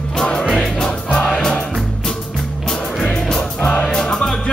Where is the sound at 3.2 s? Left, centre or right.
Left.